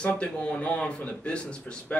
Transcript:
Something going on from the business perspective.